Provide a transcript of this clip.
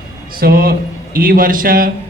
So ಈ ವರ್ಷ.